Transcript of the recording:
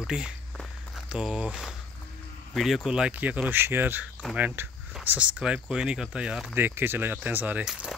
Duty. तो video को like किया करो, share, comment, subscribe कोई नहीं करता यार, देख के चले जाते हैं सारे।